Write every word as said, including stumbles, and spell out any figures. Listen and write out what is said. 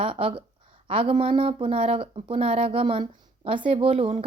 अग आगमन पुनरा पुनरागमन असे बोलून.